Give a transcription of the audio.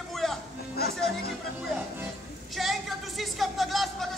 Prebuja, da se jo nekaj prebuja. Še enkrat vsi skupaj na glas, pa da.